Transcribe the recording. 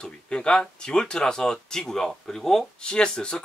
그러니까 디월트라서 D고요. 그리고 CS,